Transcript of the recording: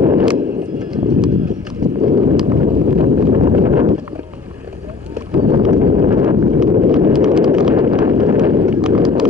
(no speech)